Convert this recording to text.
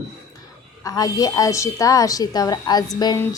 ಹಾಗೆ ಹರ್ಷಿತಾ, ಹರ್ಷಿತಾ ಅವರ ಹಸ್ಬೆಂಡ್.